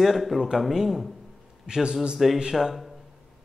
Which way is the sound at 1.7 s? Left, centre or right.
Centre.